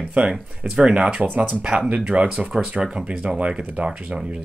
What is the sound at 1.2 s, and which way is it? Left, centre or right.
Speech, right.